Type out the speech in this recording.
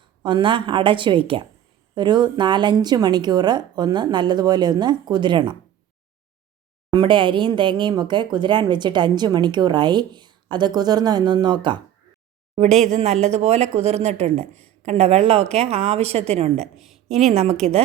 ഒന്ന് അടച്ചു വയ്ക്കാം. ഒരു 4-5 മണിക്കൂർ ഒന്ന് നല്ലതുപോലെ ഒന്ന് കുതിരണം. നമ്മുടെ അരിയും തേങ്ങയും ഒക്കെ കുതിരാൻ വെച്ചിട്ട് 5 മണിക്കൂറായി. അത് കുതിർന്നോ എന്നൊന്ന് നോക്കാം. ഇവിടെ ഇത് നല്ലതുപോലെ കുതിർന്നിട്ടുണ്ട്. കണ്ടോ, വെള്ളമൊക്കെ ആവശ്യത്തിനുണ്ട്. ഇനി നമുക്കിത്